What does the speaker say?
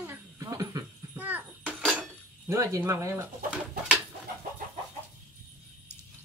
Nữa chín mâm cái nhá.